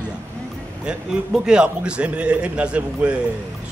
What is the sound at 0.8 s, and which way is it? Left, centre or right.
A man's voice, centre.